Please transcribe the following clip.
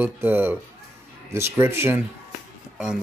Put the description on.